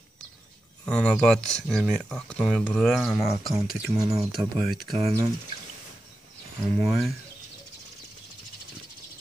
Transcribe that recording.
Ана баъд неми окно мебуроя, ҳама аккаунте ки ман добавить кардам, ҳамое.